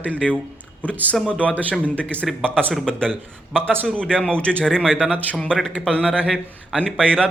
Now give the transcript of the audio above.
देव वृत्सम द्वादश हिंदकेसरी बकासूरबद्दल. बकासूर उद्या मौजे झरे मैदानात 100% पळणार आहे आणि पैरा.